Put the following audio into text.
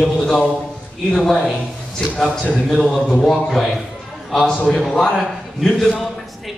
Able to go either way up to the middle of the walkway. So we have a lot of new developments taking